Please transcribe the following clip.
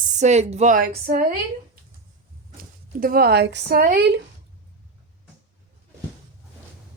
Це 2XL. 2XL.